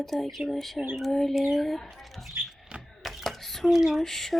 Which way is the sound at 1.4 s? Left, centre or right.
Centre.